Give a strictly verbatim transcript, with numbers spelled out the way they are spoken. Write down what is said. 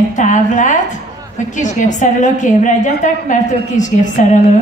Táblát, hogy kisgépszerelők ébredjetek, mert ő kisgépszerelő.